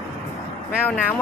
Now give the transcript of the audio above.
แม่เอาน้ำ